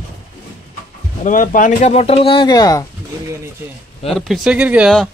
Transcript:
अरे मेरा पानी का बोतल कहाँ गया? गिर गया नीचे। अरे फिर से गिर गया।